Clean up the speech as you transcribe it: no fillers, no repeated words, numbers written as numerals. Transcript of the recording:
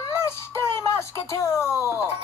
Mystery Mouseketool!